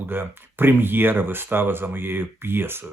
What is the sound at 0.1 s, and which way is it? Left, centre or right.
Speech, right.